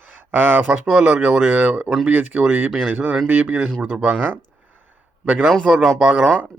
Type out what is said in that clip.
First ஃப்ளோரில் இருக்க ஒரு 1 BHK ஒரு EB connection, ரெண்டு EB connection கொடுத்துருப்பாங்க. இப்போ கிரவுண்ட் ஃப்ளோர் நம்ம பார்க்குறோம்.